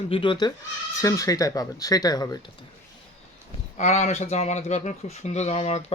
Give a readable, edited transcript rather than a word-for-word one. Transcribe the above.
ভিডিওতে সেম সেইটাই পাবেন, সেইটাই হবে এটাতে। আরামের সাথে জামা বানাতে পারবেন, খুব সুন্দর জামা বানাতে।